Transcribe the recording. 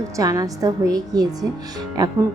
চা নাস্তা হয়ে গিয়েছে। এখন।